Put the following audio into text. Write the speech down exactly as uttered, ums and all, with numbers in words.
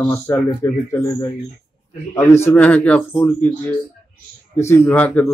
समस्या लेके भी चले जाइए। अब इसमें है कि आप फोन कीजिए किसी विभाग के।